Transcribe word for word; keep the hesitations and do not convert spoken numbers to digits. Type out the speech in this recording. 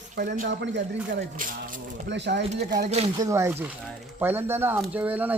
पहिल्यांदा आपण गॅदरिंग करायचो, आपल्या शाळेचे जे कार्यक्रम इथेच व्हायचे पहिल्यांदा ना. आमच्या वेळेला ना.